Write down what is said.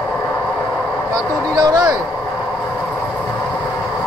Bà Tun đi đâu đây?